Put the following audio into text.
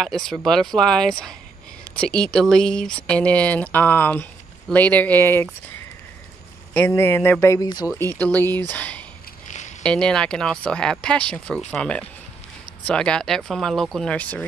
It's for butterflies to eat the leaves and then lay their eggs, and then their babies will eat the leaves, and then I can also have passion fruit from it. So I got that from my local nursery.